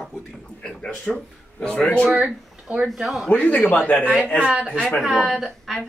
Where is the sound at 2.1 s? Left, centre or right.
Right.